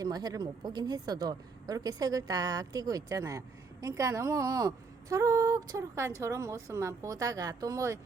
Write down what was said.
뭐 해를 못 보긴 했어도 이렇게 색을 딱 띄고 있잖아요. 그러니까 너무 초록초록한 저런 모습만 보다가 또 뭐.